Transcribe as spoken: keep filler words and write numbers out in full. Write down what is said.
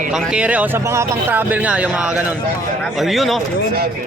Pang carry, oh, sa mga pang travel nga, yung mga ganun. Ayun, oh.